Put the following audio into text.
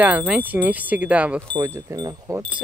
Да, знаете, не всегда выходят иноходцы.